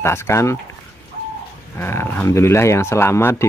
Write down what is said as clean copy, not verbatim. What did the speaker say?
Taskan. Alhamdulillah yang selamat di